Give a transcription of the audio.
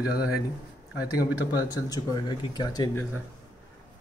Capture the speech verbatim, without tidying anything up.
ज़्यादा है नहीं। I think अभी तक पता चल चुका होगा कि क्या चेंजेस है।